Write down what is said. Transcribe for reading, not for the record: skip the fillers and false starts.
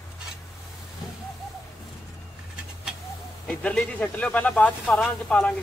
ایدھرلی جی سٹ لیو پہلاں، بعد چ پراں چ پا لاں گے۔